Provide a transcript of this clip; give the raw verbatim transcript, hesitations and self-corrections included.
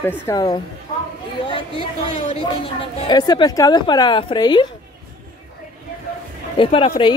Pescado. ¿Ese pescado es para freír? ¿Es para freír?